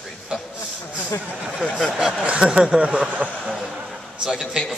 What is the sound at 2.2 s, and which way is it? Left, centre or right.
Speech, right.